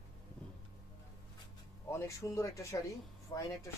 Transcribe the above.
অনেক সুন্দর একটা শাড়ি, ফাইন একটা।